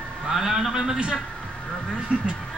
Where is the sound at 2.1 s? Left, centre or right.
Right.